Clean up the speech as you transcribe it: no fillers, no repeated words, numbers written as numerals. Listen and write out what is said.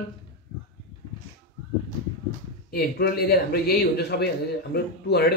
Total area हाम्रो यही हुन्छ सबै हाम्रो 200।